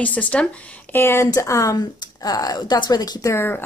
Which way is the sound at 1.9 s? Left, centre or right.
Left.